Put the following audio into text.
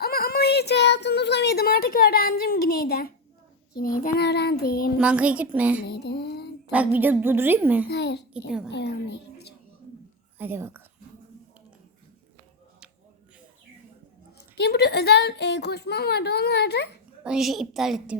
Ama hiç hayatımda soymadım, artık öğrendim Güney'den. Güney'den öğrendim. Bankaya gitme. Güney'den öğrendim. Bak video durdurayım mı? Hayır. Gitme bak. Ev almaya gideceğim. Hadi bakalım. Benim burada özel koşmam vardı, o nerede? Ben işi iptal ettim.